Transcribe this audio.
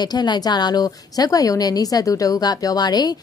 ထည့်လိုက်ကြတာလို့ ရက်ကွက်ရုံနဲ့နီးစပ်သူတအုပ်ကပြောပါတယ်။